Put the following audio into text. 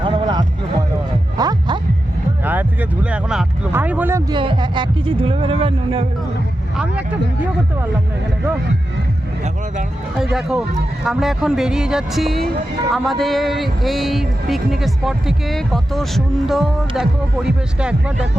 এখন বলে 8 কিলো ময়লা বেরোবে। হ্যাঁ হ্যাঁ, গায়ে থেকে ধুলে এখন 8 কিলো। আমি বললাম যে 1 কেজি ধুলো বেরোবে আর নোংরা বেরোবে। আমি একটা ভিডিও করতে পারলাম না এখানে গো। এই দেখো, আমরা এখন বেরিয়ে যাচ্ছি আমাদের এই পিকনিক স্পট থেকে। কত সুন্দর দেখো পরিবেশটা, একবার দেখো।